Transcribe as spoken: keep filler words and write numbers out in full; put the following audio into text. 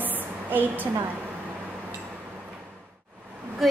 eight to nine. Good.